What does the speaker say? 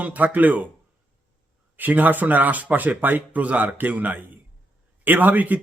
থাকলেও সিংহাসনের আশপাশে পাইক প্রজার কেউ নাই। এভাবেই কি?